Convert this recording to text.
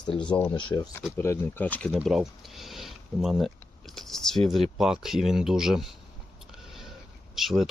Стилізований, що я з попередньої качки не брав. У мене цвів ріпак, і він дуже швидко.